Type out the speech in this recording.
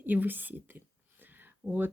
І висіти. От.